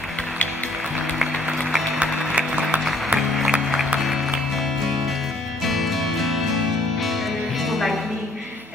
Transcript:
People like me.